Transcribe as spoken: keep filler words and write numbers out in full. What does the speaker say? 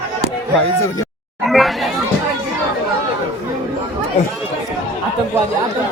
भाई. आतंकवादी.